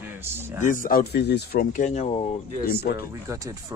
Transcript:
Yes. Yeah. This outfit is from Kenya or imported? Yes, we got it from.